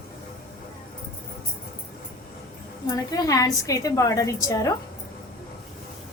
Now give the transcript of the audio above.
మనకి హ్యాండ్స్కి అయితే బార్డర్ ఇచ్చారు.